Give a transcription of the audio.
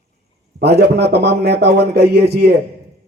ભાજપના તમામ નેતાઓને કહીએ છીએ.